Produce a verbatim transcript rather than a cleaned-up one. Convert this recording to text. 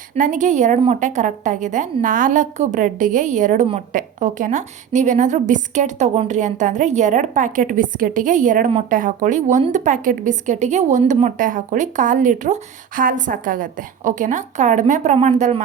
ನನಗೆ ಎರಡು ಮೊಟ್ಟೆ ಕರೆಕ್ಟಾಗಿದೆ. ನಾಲ್ಕು ಬ್ರೆಡ್ಡಿಗೆ ಎರಡು ಮೊಟ್ಟೆ, ಓಕೆನಾ? ನೀವೇನಾದರೂ ಬಿಸ್ಕೆಟ್ ತೊಗೊಂಡ್ರಿ ಅಂತಂದರೆ ಎರಡು ಪ್ಯಾಕೆಟ್ ಬಿಸ್ಕೆಟಿಗೆ ಎರಡು ಮೊಟ್ಟೆ ಹಾಕ್ಕೊಳ್ಳಿ, ಒಂದು ಪ್ಯಾಕೆಟ್ ಬಿಸ್ಕೆಟಿಗೆ ಒಂದು ಮೊಟ್ಟೆ ಹಾಕ್ಕೊಳ್ಳಿ. ಕಾಲು ಲೀಟ್ರು ಹಾಲು ಸಾಕಾಗತ್ತೆ, ಓಕೆನಾ? ಕಡಿಮೆ ಪ್ರಮಾಣದಲ್ಲಿ.